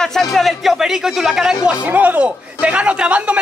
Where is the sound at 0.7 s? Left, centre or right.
Centre.